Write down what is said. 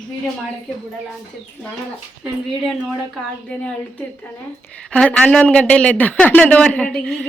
Video ಮಾಡೋಕ್ಕೆ ಬಿಡಲ್ಲ ಅಂತಿರ್ತಾನೆ. ನನ್ನ ವಿಡಿಯೋ ನೋಡೋಕೆ ಆಗ್ದೇನೆ ಅಳ್ತಿರ್ತಾನೆ. 11 ಗಂಟೆಲಿ ಎದ್ದು 11:30. ಗಂಟೆಗೆ ಈಗ.